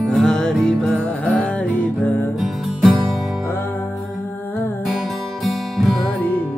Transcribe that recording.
Hariba, Hariba.